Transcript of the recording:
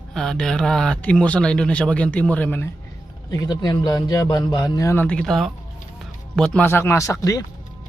Nah, daerah timur sana, Indonesia bagian timur ya men ya. Jadi kita pengen belanja bahan-bahannya, nanti kita buat masak-masak di.